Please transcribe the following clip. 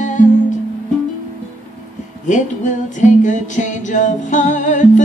It will take a change of heart.